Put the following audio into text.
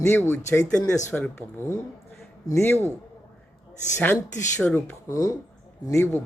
నీవు చైతన్య స్వరూపము, నీవు శాంతి స్వరూపము, నీవు.